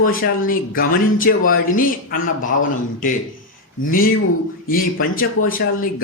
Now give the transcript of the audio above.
కోశాలని గమనించేవాడిని అన్న భావన ఉంటే, నీవు ఈ పంచకోశాలని.